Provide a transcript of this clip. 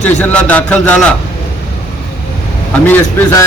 स्टेशनला दाखल झाला. आम्ही SP साहेब.